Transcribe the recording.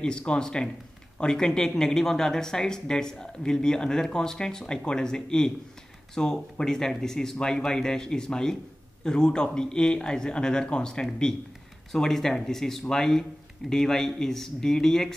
Is constant, or you can take negative on the other sides, that will be another constant, so I call as a. So what is that? This is y, y dash is my root of the a as another constant b. So what is that? This is y, dy is b dx.